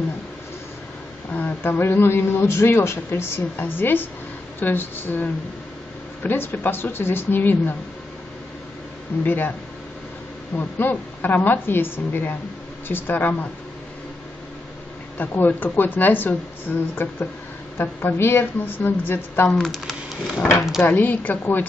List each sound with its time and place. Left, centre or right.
1.3 s speech: left
9.2 s speech: left
10.5 s speech: left
15.1 s speech: left
19.6 s speech: centre
20.8 s speech: left